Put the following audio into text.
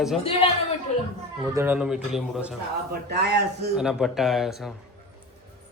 છે. મુદેડાનો મીઠો લીમડો છે. આ ભટાયા છે. અને ભટ્ટા આવ્યા છે.